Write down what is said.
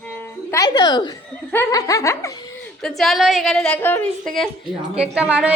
তাই তো? তো চলো, এখানে দেখো ফ্রিজ থেকে কেকটা বার হয়ে।